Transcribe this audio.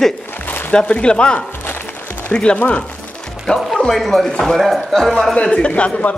இதை பிரிக்கலாமா? பிரிக்கலாமா? டப்புனு மைண்ட் மாறிச்சு பாரு. அது மறந்தாச்சு. அது.